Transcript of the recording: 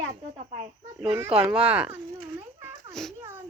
ตัวต่อไป ลุ้นก่อนว่า ของหนูไม่ใช่ของพี่ออน